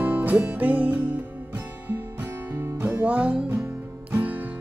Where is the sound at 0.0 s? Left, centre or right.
Right.